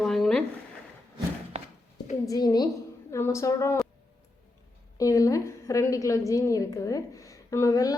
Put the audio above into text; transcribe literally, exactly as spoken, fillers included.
வாங்கினேன் ஜீனி. நம்ம சொல்கிறோம், இதில் ரெண்டு கிலோ ஜீனி இருக்குது. நம்ம வெல்லம்.